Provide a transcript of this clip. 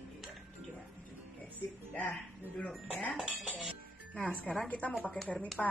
Oke, sip. Dah, ini dulu ya. Nah, sekarang kita mau pakai Fermipan.